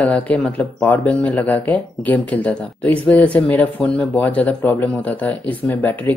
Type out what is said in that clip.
लगा के, मतलब पावर बैंक में लगा के गेम खेलता था। तो इस वजह से मेरा फ़ोन में बहुत ज़्यादा प्रॉब्लम होता था, इसमें बैटरी।